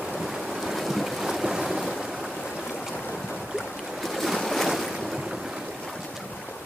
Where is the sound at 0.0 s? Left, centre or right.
Centre.